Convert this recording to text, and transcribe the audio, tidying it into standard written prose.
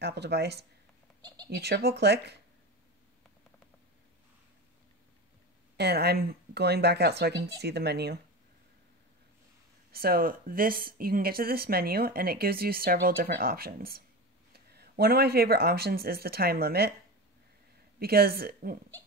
Apple device. You triple click, and I'm going back out so I can see the menu. So this, you can get to this menu and it gives you several different options. One of my favorite options is the time limit, because